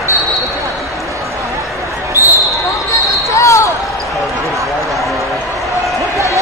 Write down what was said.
Don't get the tail.